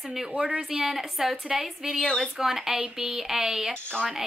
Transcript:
Some new orders in. So today's video is gonna be a